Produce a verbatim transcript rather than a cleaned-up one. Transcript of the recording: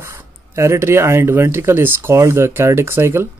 Atria and ventricle is called the cardiac cycle.